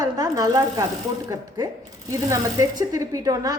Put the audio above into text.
இருந்தால் நல்லா இருக்காது போட்டுக்கிறதுக்கு. இது நம்ம தைச்சு திருப்பிட்டோன்னா.